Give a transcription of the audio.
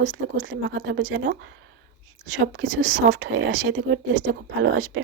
কষলে কষলে মাখাতে হবে যেন সব কিছু সফট হয়ে আসে, এতে করে টেস্টটা খুব ভালো আসবে।